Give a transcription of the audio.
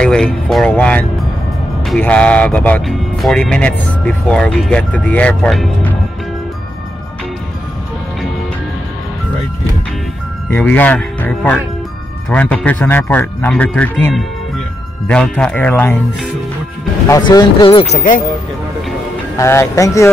Highway 401. We have about 40 minutes before we get to the airport. Right here. Here we are, airport. Toronto Pearson Airport, number 13. Yeah. Delta Airlines. So what you I'll see you in 3 weeks, okay? Okay, not a problem. All right, thank you.